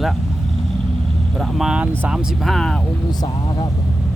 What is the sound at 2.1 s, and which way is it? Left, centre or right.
Speech, centre.